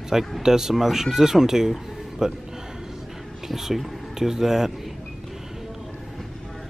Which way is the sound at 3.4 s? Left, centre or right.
Centre.